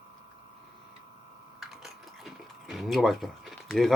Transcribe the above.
이거 맛있다. 얘가.